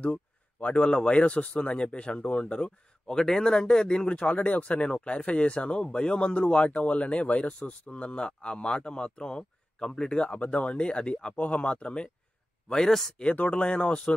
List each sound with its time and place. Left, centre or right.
0.0 s a sound: left
0.8 s speech: left
3.1 s speech: centre
4.1 s speech: left
11.3 s speech: left
12.6 s speech: centre
13.2 s speech: left